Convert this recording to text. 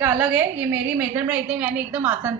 अलग है। ये मेरी मेजरमेंट एकदम यानी एकदम आसान।